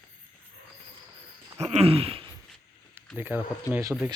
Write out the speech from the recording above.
দেখি আর প্রথমে এসো দেখি।